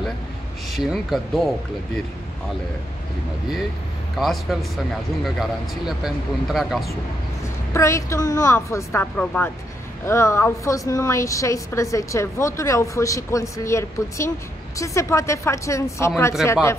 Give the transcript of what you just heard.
Și încă două clădiri ale primăriei, ca astfel să ne ajungă garanțiile pentru întreaga sumă. Proiectul nu a fost aprobat. Au fost numai 16 voturi, au fost și consilieri puțini. Ce se poate face în situația de